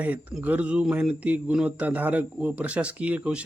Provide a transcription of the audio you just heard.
आहेत. गरजू, मेहनती, गुणवत्ताधारक व प्रशासकीय कौशल्य.